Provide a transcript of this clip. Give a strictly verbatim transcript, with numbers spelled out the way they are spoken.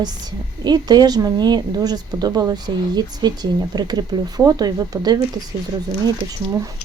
Ось, і теж мені дуже сподобалося її цвітіння. Прикріплю фото, і ви подивитеся і зрозумієте, чому.